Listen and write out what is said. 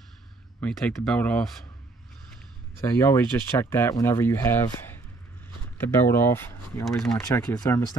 when you take the belt off. So you always just check that whenever you have the belt off. You always want to check your thermostat.